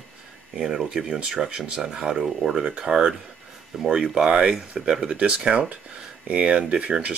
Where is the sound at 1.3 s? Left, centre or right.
Centre.